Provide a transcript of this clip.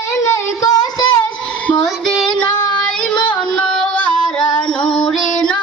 নেই কোশেষ, মদিনায় মনোয়ারা নুরি।